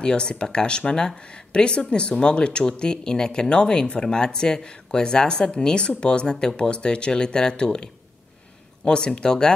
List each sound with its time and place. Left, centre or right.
0.0 s speech: left